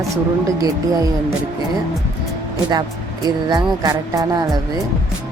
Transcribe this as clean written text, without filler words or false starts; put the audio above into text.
சுருண்டு கெட்டியாகி வந்திருக்கு. இதுதாங்க கரெக்டான அளவு.